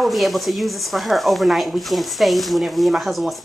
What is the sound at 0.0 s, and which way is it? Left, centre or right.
Speech, centre.